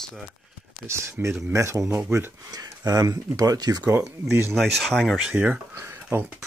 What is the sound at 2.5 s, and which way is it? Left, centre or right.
Speech, right.